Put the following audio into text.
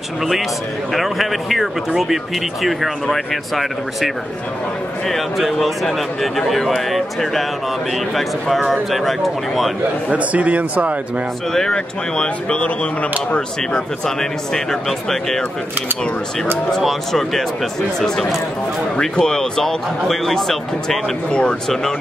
And release, and I don't have it here, but there will be a PDQ here on the right-hand side of the receiver. Hey, I'm Jay Wilson. I'm going to give you a teardown on the Facts of Firearms ARAC 21. Let's see the insides, man. So the ARAC 21 is a billet aluminum upper receiver, fits on any standard mil-spec AR-15 lower receiver. It's a long-stroke gas piston system. Recoil is all completely self-contained and forward, so no